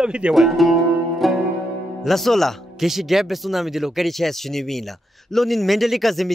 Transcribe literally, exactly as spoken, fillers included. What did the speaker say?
Lasola, keshi gap besuna mi dilo kari chas shuni win la. Lonin mendalika zemi.